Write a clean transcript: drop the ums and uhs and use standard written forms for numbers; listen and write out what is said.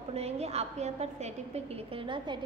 Open होंगे। आपको यहाँ पर सेटिंग पे क्लिक करना है। सेटिंग।